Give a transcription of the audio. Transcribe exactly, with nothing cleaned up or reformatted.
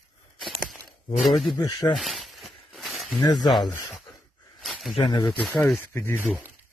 Вроді би ще не залишок. Вже не виключаюсь, підійду.